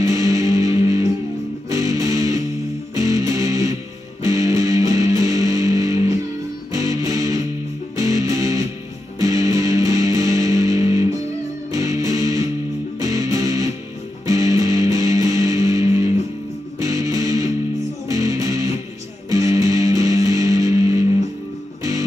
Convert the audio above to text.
So